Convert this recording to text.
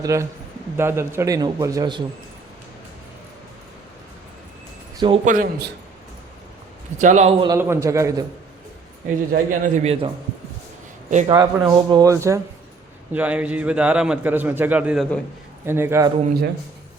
દાદર ચડીને ઉપર જશું. શું ઉપર જવું છે? ચાલો, આવું ઓલા લોકોને જગાવી દો. એ જે જાગ્યા નથી બે તો. એક આપણે હોલ છે, જો અહીં બધા આરામ જ કરે છે, મેં જગાડી દીધા તો એને. એક આ રૂમ છે.